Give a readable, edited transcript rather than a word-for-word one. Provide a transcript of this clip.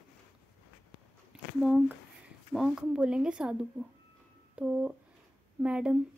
Monk, monk हम बोलेंगे साधु को। तो मैडम।